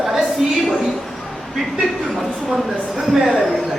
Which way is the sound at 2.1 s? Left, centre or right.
Centre.